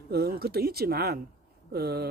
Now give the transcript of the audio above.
것도 있지만.